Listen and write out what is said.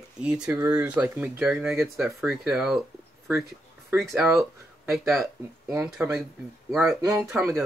YouTubers like McJuggerNuggets that freaks out like that long time ago.